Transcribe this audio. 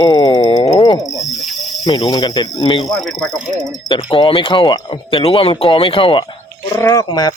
โอ้ ไม่รู้เหมือนกันแต่ไม่ ว่าเป็นปลากระโห้นี่ แต่กอไม่เข้าอ่ะ แต่รู้ว่ามันกอไม่เข้าอ่ะ รอกมา